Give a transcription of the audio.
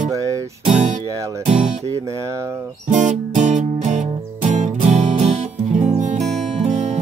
Face reality now.